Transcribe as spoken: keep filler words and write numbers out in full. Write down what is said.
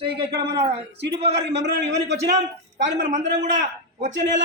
ఇక్కడ మన సిడిపో గారికి మెమోరాండం ఇవ్వడానికి వచ్చినాం. కానీ మనం అందరం కూడా వచ్చే నెల.